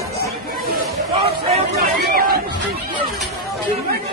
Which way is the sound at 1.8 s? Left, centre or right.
Right.